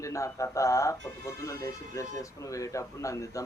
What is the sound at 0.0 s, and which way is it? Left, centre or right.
Speech, centre.